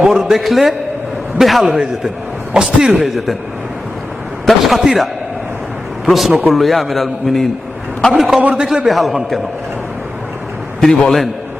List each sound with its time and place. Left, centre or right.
0.0 s a man's voice: centre
2.9 s a man's voice: centre
4.4 s a man's voice: centre
6.1 s a man's voice: centre
8.3 s a man's voice: right
8.9 s a man's voice: centre
10.8 s a man's voice: centre